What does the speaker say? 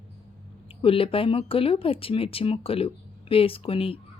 ఉల్లిపాయ ముక్కలు, పచ్చిమిర్చి ముక్కలు వేసుకొని.